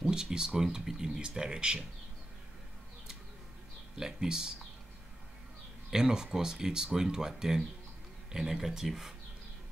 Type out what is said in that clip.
which is going to be in this direction, like this. And of course, it's going to attain a negative.